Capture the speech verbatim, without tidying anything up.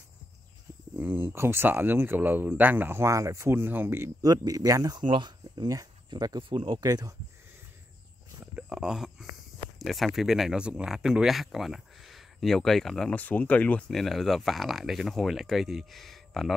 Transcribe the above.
Không sợ giống như kiểu là đang nở hoa lại phun không bị ướt bị bén, nó không lo đúng nhá. Chúng ta cứ phun ok thôi. Đó. Để sang phía bên này nó rụng lá tương đối ác các bạn ạ. Nhiều cây cảm giác nó xuống cây luôn, nên là bây giờ vã lại để cho nó hồi lại cây thì và nó.